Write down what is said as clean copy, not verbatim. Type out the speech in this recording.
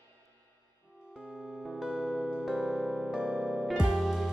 (no speech)